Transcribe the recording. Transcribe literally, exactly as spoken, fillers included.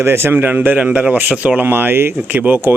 ഏകദേശം രണ്ട് രണ്ടര വർഷത്തോളമായി കിബോ.